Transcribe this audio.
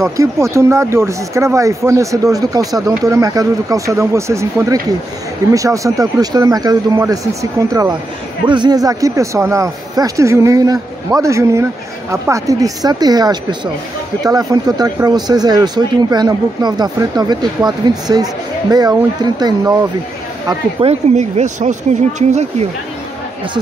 Aqui, oportunidade de ouro, se inscreva aí, fornecedores do Calçadão, todo o mercado do Calçadão vocês encontram aqui. E Michel Santa Cruz, todo o mercado do Moda Center se encontra lá. Brusinhas aqui, pessoal, na festa junina, moda junina, a partir de R$ 7, pessoal. E o telefone que eu trago para vocês é eu sou 81 Pernambuco, 9 da frente, 94 26 61 e 39. Acompanha comigo, vê só os conjuntinhos aqui, ó. Essas